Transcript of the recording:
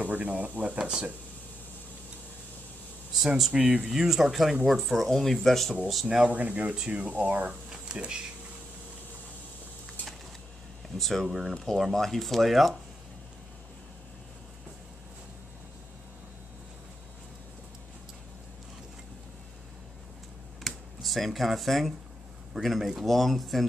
We're going to let that sit. Since we've used our cutting board for only vegetables, now we're going to go to our fish. And so we're going to pull our mahi fillet out. Same kind of thing. We're going to make long, thin